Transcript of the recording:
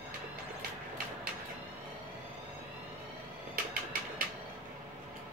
(no speech)